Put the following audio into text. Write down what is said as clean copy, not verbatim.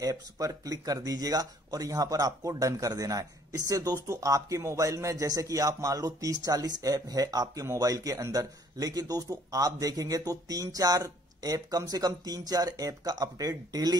Apps पर click कर दीजिएगा और यहाँ पर आपको डन कर देना है। इससे दोस्तों आपके मोबाइल में जैसे कि आप मान लो 30-40 ऐप है आपके मोबाइल के अंदर, लेकिन दोस्तों आप देखेंगे तो 3-4 ऐप, कम से कम 3-4 ऐप का अपडेट डेली।